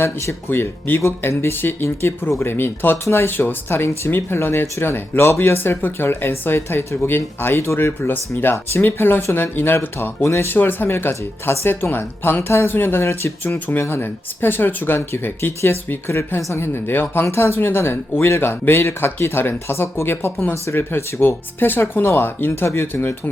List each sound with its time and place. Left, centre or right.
0.0 s speech: left
10.2 s speech: left
10.5 s speech: left
17.2 s speech: left